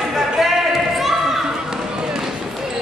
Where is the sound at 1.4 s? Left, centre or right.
Centre.